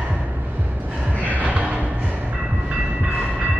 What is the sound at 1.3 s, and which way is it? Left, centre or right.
Music, right.